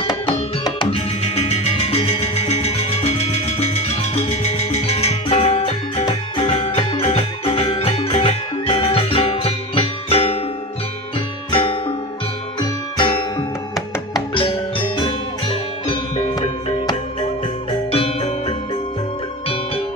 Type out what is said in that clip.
(no speech)